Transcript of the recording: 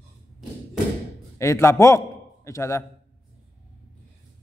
Etlapok. Echada.